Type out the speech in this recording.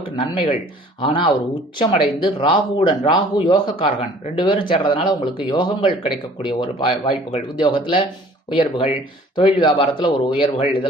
நன்மைகள். ஆனால் அவர் உச்சமடைந்து ராகுவுடன், ராகு யோகக்காரகன், ரெண்டு பேரும் சேர்றதுனால உங்களுக்கு யோகங்கள் கிடைக்கக்கூடிய ஒரு வாய்ப்புகள், உத்தியோகத்தில் உயர்வுகள், தொழில் வியாபாரத்தில் ஒரு உயர்வுகள், இதெல்லாம்.